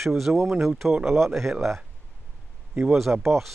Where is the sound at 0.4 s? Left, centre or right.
Right.